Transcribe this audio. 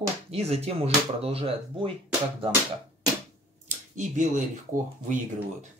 И затем уже продолжает бой как дамка. И белые легко выигрывают.